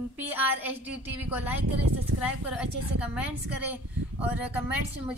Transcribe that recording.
PRHD TV को like करें, subscribe करो, अच्छे से कमेंट्स करें और कमेंट्स में मुझे।